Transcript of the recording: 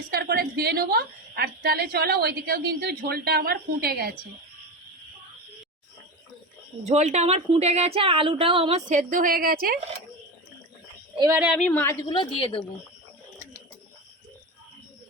পরিষ্কার করে ধুয়ে নেবো। আর তাহলে চলো, ওইদিকেও কিন্তু ঝোলটা আমার ফুটে গেছে, ঝোলটা আমার ফুটে গেছে, আর আলুটাও আমার সেদ্ধ হয়ে গেছে। এবারে আমি মাছগুলো দিয়ে দেবো।